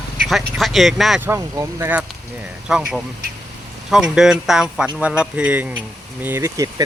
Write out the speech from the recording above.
พระเอกหน้าช่องผมนะครับเนี่ยช่องผม ช่องเดินตามฝันวันละเพลง มีลิขิตเป็น